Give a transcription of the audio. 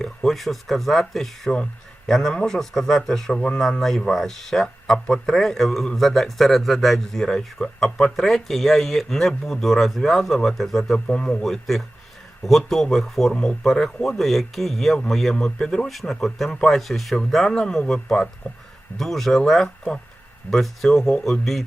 Хочу сказати, що я не можу сказати, що вона найважча, а по-третє, серед задач зірочкою, а по-третє, я її не буду розв'язувати за допомогою тих готових формул переходу, які є в моєму підручнику, тим паче, що в даному випадку дуже легко без цього обійти.